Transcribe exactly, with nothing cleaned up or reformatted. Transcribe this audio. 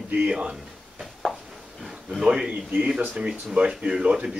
Idee an. Eine neue Idee, dass nämlich zum Beispiel Leute, die